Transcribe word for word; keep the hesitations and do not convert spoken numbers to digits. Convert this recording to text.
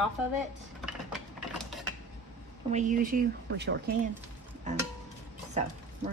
Off of it. Can we use you? We sure can. Um, so we're